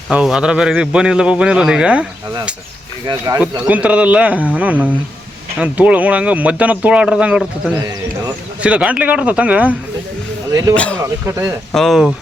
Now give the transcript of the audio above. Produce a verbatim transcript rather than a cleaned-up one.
ಅವು ಅದ್ರ ಬೇರೆ ಇದು ಇಬ್ಬನಿಲ್ಲ ಬಬ್ಬನಿಲ್ಲ ಈಗ. ಅದ ಸರ್, ಈಗ ಗಾಳಿ. ಕುಂತ್ ಕುಂತ್ರದಲ್ಲ ನಾನು ತೋಳ ನೋಡಂಗ ಮಧ್ಯಾಹ್ನ ತೋಳ ಆಡ್ರದಂಗ ಆಡ್ತದ, ಸೀದಾ ಗಂಟ್ಲಿಗೆ ಆಡ್ತದ ಹಂಗ. ಅದು ಎಲ್ಲಿ ಹೋಗಲ್ಲ ಇಕ್ಕಟ್ಟೆ. ಓ.